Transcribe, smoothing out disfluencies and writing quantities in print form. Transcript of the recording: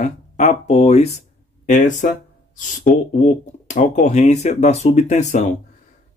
Após a ocorrência da subtensão.